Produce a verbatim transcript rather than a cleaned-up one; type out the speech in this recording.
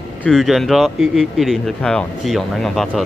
区间车一一一零是开往基隆南港发车。